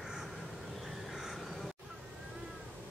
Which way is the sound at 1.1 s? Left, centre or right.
Centre.